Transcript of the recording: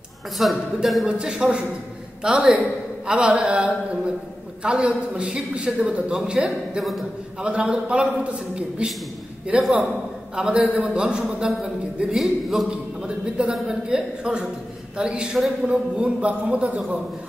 Sorry, বিদ্যার দেবী হচ্ছে সরস্বতী। তাহলে আবার কালী হচ্ছে মানে শিব কিসের দেবতা? ধ্বংসের দেবতা। আমাদের পালন করতেছেন কে? বিষ্ণু। এরকম আমাদের যেমন ধন সম্পদ দান করেন কে? দেবী লক্ষ্মী। আমাদের বিদ্যা দান করেন কে? সরস্বতী। তাহলে ঈশ্বরের কোনো গুণ বা ক্ষমতা যখন